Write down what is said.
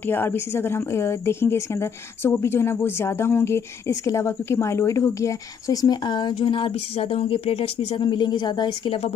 या आरबीसी अगर हम देखेंगे इसके अंदर, सो वो भी जो है ना वो ज़्यादा होंगे। इसके अलावा क्योंकि माइलोइड हो गया है, सो इसमें जो है ना आरबीसी ज़्यादा होंगे, प्लेटलेट्स भी ज़्यादा मिलेंगे ज़्यादा। इसके अलावा।